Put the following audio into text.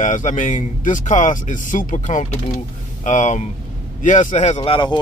Guys, I mean, this car is super comfortable. Yes, it has a lot of